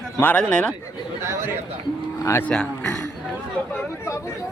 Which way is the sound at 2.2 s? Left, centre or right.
Left.